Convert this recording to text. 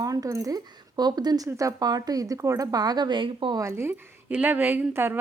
బాగుంటుంది. పోపు దినుసులతో పాటు ఇది కూడా బాగా వేగిపోవాలి. ఇలా వేగిన తర్వాత.